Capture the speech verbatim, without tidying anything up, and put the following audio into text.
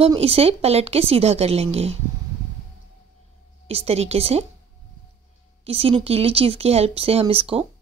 हम इसे पलट के सीधा कर लेंगे इस तरीके से। किसी नुकीली चीज़ की हेल्प से हम इसको।